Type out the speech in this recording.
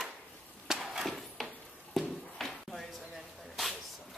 Close and then clean it because sometimes.